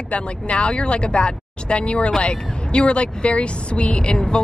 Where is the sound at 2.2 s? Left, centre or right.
Left.